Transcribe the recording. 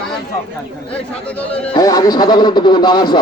হ্যাঁ, আগে সাদা দলেরটা দেবেন, রানার্স।